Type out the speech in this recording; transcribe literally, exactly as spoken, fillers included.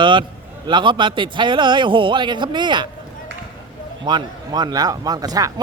ดแล้วก็มาติดชัยเลย โอ้โห อะไรกันครับเนี่ย ม่อนม่อนแล้วม่อนกระชาก